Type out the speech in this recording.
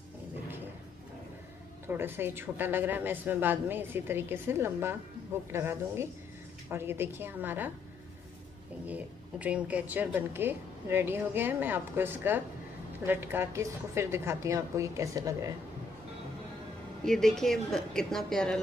ये देखिए थोड़ा सा ये छोटा लग रहा है, मैं इसमें बाद में इसी तरीके से लंबा हुक लगा दूंगी। और ये देखिए हमारा ये ड्रीम कैचर बनके रेडी हो गया है। मैं आपको इसका लटका के इसको फिर दिखाती हूँ आपको ये कैसे लग रहा है। ये देखिए कितना प्यारा।